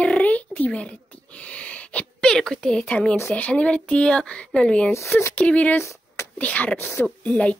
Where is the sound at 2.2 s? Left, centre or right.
Centre; by 6.8 s left.